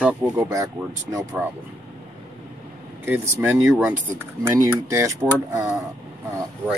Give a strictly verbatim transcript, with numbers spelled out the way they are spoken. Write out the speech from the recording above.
Truck will go backwards, no problem. Okay, this menu runs the menu dashboard uh, uh, right.